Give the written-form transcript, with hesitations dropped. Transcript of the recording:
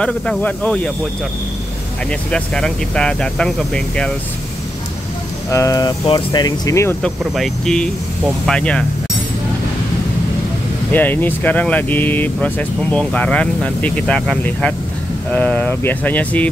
Baru ketahuan, oh ya bocor. Hanya sudah sekarang kita datang ke bengkel power steering sini untuk perbaiki pompanya. Ya, ini sekarang lagi proses pembongkaran. Nanti kita akan lihat. Biasanya sih.